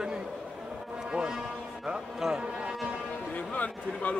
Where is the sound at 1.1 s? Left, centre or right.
Centre.